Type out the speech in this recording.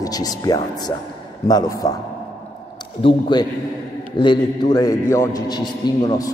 Ci spiazza, ma lo fa. Dunque le letture di oggi ci spingono a